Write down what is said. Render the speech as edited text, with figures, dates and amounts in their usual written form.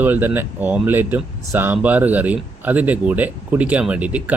അതുപോലെ തന്നെ ഓംലേറ്റും സാമ്പാർ കറിയും അതിന്റെ കൂടെ കുടിക്കാൻ വേണ്ടിയിട്ട്.